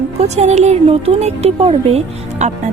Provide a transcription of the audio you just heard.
চ্যানেলের নতুন একটি পর্বে আপনাদের।